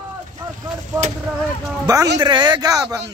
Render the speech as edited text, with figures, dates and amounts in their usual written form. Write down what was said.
झारखंड बंद रहेगा, बंद रहेगा, बंद।